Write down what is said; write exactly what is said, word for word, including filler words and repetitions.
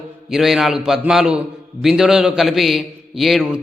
ఇరవై నాలుగు పద్మాలు, బిందువులతో కలిపి ఏడు.